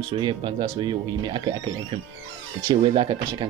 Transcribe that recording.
Soyayyar banza, soyayyar wofi, me aka yi 'yan fim? Ka ce wai zaka kashe kanka.